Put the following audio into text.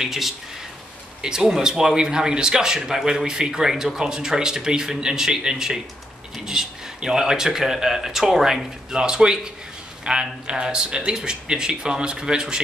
Just, it's almost why we're even having a discussion about whether we feed grains or concentrates to beef and sheep. It just, you know, I took a tour round last week, and these were, you know, sheep farmers, conventional sheep.